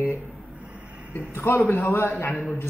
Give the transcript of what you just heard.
انتقاله بالهواء يعني انه.